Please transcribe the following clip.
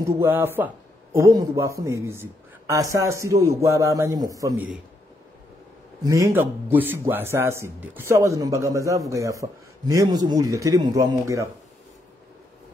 Bw'afa oba omuntu bw'afuna ebizibu, asaasira oyo gw'aba amanyi mu famire, naye nga gwe si gwasaasidde. Ku ssaawa zino mbagamba Zaavuga yafa, naye muwulira teri muntu amwogerako.